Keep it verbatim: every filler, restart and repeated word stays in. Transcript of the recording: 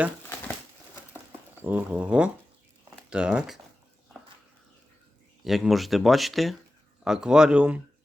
Ого. Так. Як можете бачити, акваріум.